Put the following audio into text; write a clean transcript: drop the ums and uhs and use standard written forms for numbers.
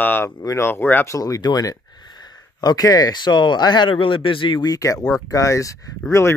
You know, we're absolutely doing it. Okay, so I had a really busy week at work, guys. Really,